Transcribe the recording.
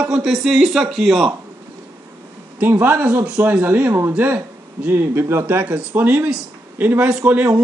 Acontecer isso aqui, ó. Tem várias opções ali, vamos dizer, de bibliotecas disponíveis. Ele vai escolher.